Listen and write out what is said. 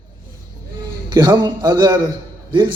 कि हम अगर दिल।